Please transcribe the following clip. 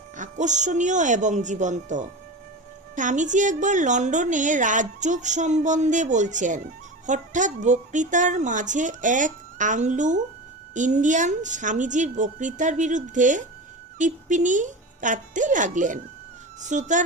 আকর্ষণীয় এবং জীবন্ত। স্বামীজি একবার লন্ডনে রাজযোগ সম্বন্ধে বলছেন। হঠাৎ বক্তৃতার মাঝে এক আংলো ইন্ডিয়ান স্বামীজির বক্তৃতার বিরুদ্ধে টিপ্পনি কাটতে লাগলেন। শ্রোতারা।